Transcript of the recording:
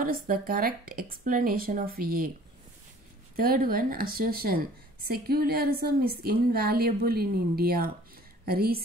Is the correct explanation of A. Third one, assertion. Secularism is invaluable in India. Reason.